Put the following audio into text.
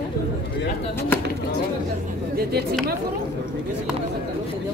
¿Hasta dónde crees que estaba? Desde el semáforo.